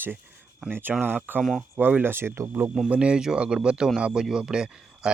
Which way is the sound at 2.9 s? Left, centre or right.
Centre.